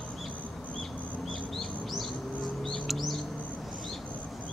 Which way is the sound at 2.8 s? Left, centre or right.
Centre.